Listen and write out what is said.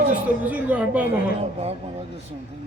দোস্ত বুজুর্গ আহবাব।